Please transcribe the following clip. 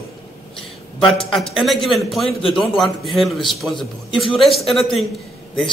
But at any given point, they don't want to be held responsible. If you raise anything, they